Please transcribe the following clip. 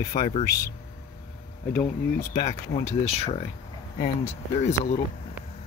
Fibers I don't use back onto this tray. And there is a little.